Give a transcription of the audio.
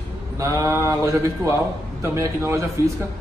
Na loja virtual e também aqui na loja física.